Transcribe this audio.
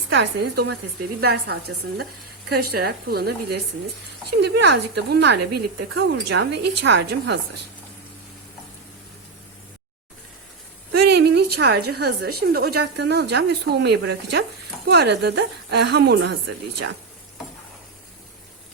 İsterseniz domates ve biber salçasını da karıştırarak kullanabilirsiniz. Şimdi birazcık da bunlarla birlikte kavuracağım ve iç harcım hazır. Böreğimin iç harcı hazır. Şimdi ocaktan alacağım ve soğumaya bırakacağım. Bu arada da hamurunu hazırlayacağım.